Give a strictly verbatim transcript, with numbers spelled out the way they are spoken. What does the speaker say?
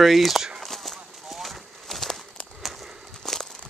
Trees.